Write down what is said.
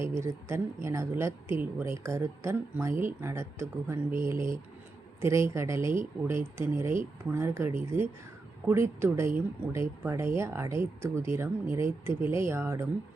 விருத்தன் எனதுளத்தில் உறை கருத்தன் மயில் நடத்து குகன் வேலே. திரைகடலை உடைத்துநிறை புனற்கடிது குடித்துடையும் உடைப்படைய அடைத்து உதிரம் நிறைத்துவிளை யாடும்.